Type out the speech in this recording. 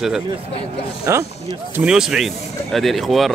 ها 78. هذه الاخوان.